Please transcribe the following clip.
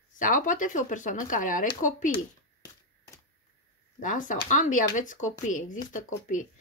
Sau poate fi o persoană care are copii. Da? Sau ambii aveți copii, există copii.